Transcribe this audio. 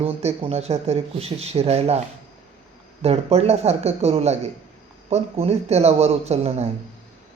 ते कुणाच्यातरी कुशीत शिरायला धडपडल्यासारखं करू लागे, पण कुणीच त्याला वर उचललं नाही.